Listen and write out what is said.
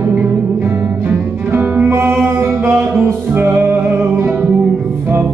Manda do céu, por favor.